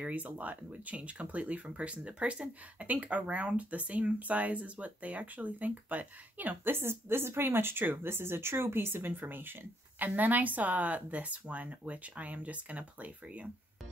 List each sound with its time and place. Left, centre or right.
0.0 s speech: right